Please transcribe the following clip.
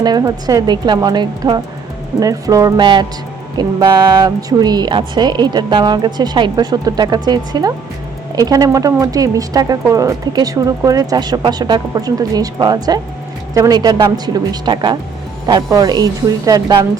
হচ্ছে দেখলাম অনেক ধরনের ফ্লোর ম্যাট কিংবা ঝুড়ি আছে। এইটার দাম আমার কাছে 60 বা 70 টাকা চেয়েছিল। এখানে মোটামুটি 20 টাকা থেকে শুরু করে 400-500 টাকা পর্যন্ত জিনিস পাওয়া যায়। যেমন এটার দাম ছিল 20 টাকা। তারপর এই ঝুড়িটার দাম